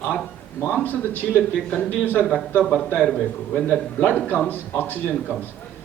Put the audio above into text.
ಆ ಮಾಂಸದ ಚೀಲಕ್ಕೆ ಕಂಟಿನ್ಯೂಸ್ ಆಗಿ ರಕ್ತ ಬರ್ತಾ ಇರಬೇಕು. When that blood comes, oxygen comes.